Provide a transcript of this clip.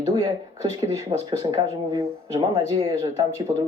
Ktoś kiedyś chyba z piosenkarzy mówił, że ma nadzieję, że tamci po drugiej